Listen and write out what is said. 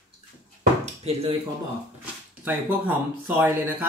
เผ็ดเลยขอบอก ใส่พวกหอมซอยเลยนะครับ